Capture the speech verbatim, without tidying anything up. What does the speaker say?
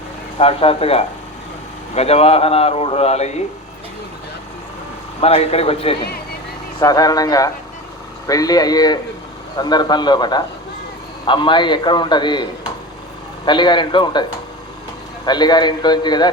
సాక్షాత్తుగా గజవాహనారూఢురాలయ్యి మన ఇక్కడికి వచ్చేసింది. సాధారణంగా పెళ్ళి అయ్యే సందర్భంలో పట అమ్మాయి ఎక్కడ ఉంటుంది? తల్లిగారింట్లో ఉంటుంది. తల్లిగారి ఇంట్లోంచి కదా.